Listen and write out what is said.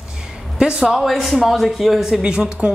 Pessoal, esse mouse aqui eu recebi junto com